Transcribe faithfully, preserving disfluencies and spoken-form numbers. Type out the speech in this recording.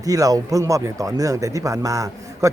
ที่เราเพิ่งมอบอย่างต่อเนื่อง แต่ที่ผ่านมาก็